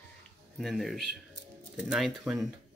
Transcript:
And then there's the ninth one.